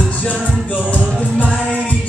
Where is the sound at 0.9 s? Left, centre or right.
Left.